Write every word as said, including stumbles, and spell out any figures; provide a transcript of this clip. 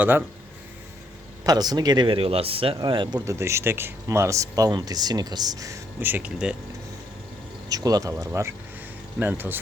Parasını geri veriyorlar size. Burada da işte Mars, Bounty, Snickers, bu şekilde çikolatalar var. Mentos.